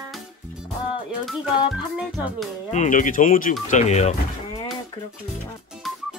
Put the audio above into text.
여기가 판매점이에요? 여기 정우주 국장이에요. 네, 그렇군요.